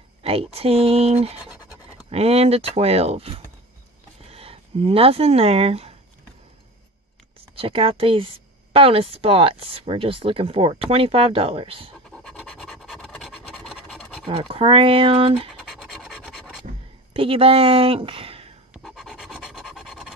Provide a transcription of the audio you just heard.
18 and a 12. Nothing there. Let's check out these bonus spots. We're just looking for $25. Got a crown, piggy bank.